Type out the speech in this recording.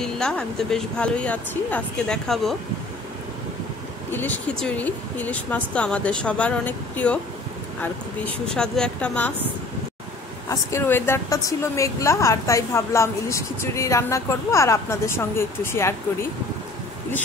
আলহামদুলিল্লাহ, আমি তো বেশ ভালোই আছি। আজকে দেখাবো ইলিশ খিচুড়ি। ইলিশ মাছ তো আমাদের সবার অনেক প্রিয় আর খুবই সুস্বাদু একটা মাছ। আজকের ওয়েদারটা ছিল মেঘলা, আর তাই ভাবলাম ইলিশ খিচুড়ি রান্না করব আর আপনাদের সঙ্গে একটু শেয়ার করি। ইলিশ।